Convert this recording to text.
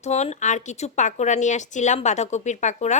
আর কিছু পাকোড়া নিয়ে আসছিলাম, বাঁধাকপির পাকোড়া।